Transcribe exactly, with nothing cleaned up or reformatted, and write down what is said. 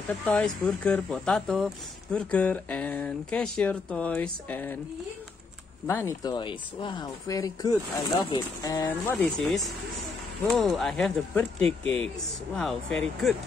The toys, burger, potato, burger, and cashier toys, and money toys. Wow, very good. I love it. And what is this? Oh, I have the birthday cakes. Wow, very good.